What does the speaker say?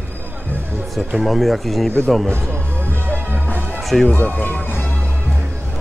Co tu mamy jakiś niby domek przy Józefa.